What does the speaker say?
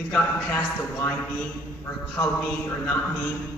We've gotten past the why me, or how me, or not me.